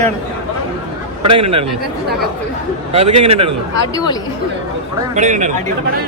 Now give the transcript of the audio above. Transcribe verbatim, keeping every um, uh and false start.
പടം എങ്ങനെ ഉണ്ടായിരുന്നു? അതൊക്കെ എങ്ങനെ ഉണ്ടായിരുന്നു? അടിപൊളി. പടം എങ്ങനെ ഉണ്ടായിരുന്നു?